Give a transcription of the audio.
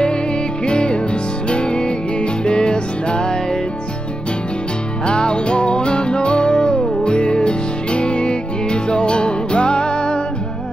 Making sleepless nights. I wanna know if she's alright.